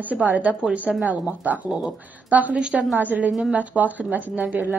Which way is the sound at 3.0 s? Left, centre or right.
Right.